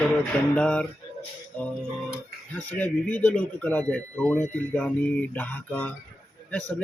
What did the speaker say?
दंडार, ह्या सगळ्या विविध लोककला ज्या आहेत, रोवण्यातील गाणी, डहाका, ह्या सगळ्या.